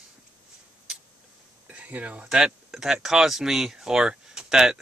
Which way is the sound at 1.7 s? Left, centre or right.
Right.